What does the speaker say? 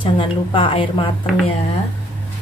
Jangan lupa air mateng ya.